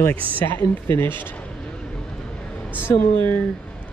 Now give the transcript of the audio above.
Like satin finished, similar.